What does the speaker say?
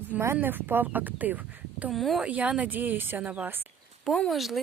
В мене впав актив, тому я надіюся на вас. Бо, можливо,